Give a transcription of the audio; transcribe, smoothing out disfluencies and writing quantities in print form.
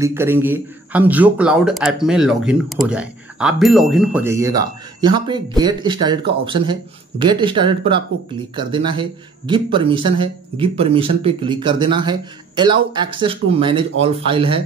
Click करेंगे, हम जियो cloud app में लॉगिन हो जाएं। आप भी लॉगिन हो जाइएगा। यहाँ पे गेट स्टार्टेड का ऑप्शन है, गेट स्टार्टेड पर आपको क्लिक कर देना है। गिव परमिशन है, गिव परमिशन पे क्लिक कर देना है। Allow access to manage all file है।